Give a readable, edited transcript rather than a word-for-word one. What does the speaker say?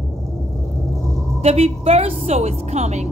The reversal is coming.